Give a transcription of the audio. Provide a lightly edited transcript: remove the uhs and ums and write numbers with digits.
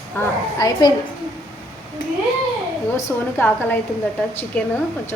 అయిపోయింది. ఇగో సోనుకి ఆకలి అవుతుందట, చికెన్ కొంచెం.